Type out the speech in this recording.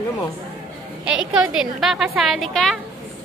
Ano mo? Eh, ikaw din ba? Kasali ka?